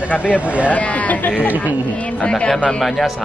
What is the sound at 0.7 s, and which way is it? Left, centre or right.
Speech, left.